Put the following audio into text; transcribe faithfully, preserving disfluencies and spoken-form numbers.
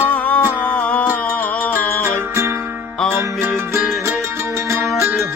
আমি যে তোমার।